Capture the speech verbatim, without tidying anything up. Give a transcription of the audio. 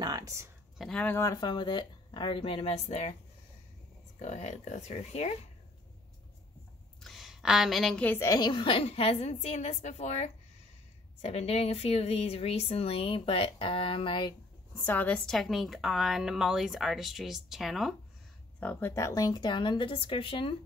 Knot. Been having a lot of fun with it. I already made a mess there. Let's go ahead and go through here. Um, and in case anyone hasn't seen this before, so I've been doing a few of these recently, but um, I saw this technique on Molly's Artistry's channel. So I'll put that link down in the description.